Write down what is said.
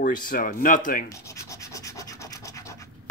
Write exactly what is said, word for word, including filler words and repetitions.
forty-seven. Nothing.